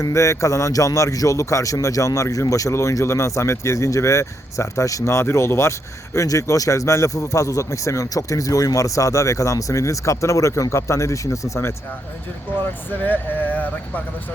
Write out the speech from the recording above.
Kazanan Canlar Gücü oldu. Karşımda Canlar Gücü'nün başarılı oyuncularından Samet Gezginci ve Sertaç Nadiroğlu var. Öncelikle hoş geldiniz. Ben lafı fazla uzatmak istemiyorum. Çok temiz bir oyun var sahada ve kazanmasını bildiniz. Kaptana bırakıyorum. Kaptan, ne düşünüyorsun Samet? Ya, öncelikli olarak size ve rakip arkadaşlara.